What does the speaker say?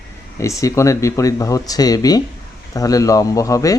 এই সি কোণের বিপরীত বাহু হচ্ছে এবি, তাহলে লম্ব হবে।